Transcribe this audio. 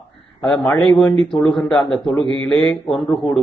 அதை மழை வேண்டி தொழுகின்ற அந்த தொழுகையிலே ஒன்று.